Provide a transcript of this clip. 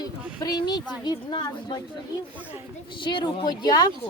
Прийміть від нас, батьків, щиру подяку.